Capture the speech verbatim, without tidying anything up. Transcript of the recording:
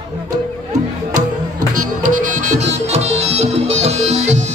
(no speech)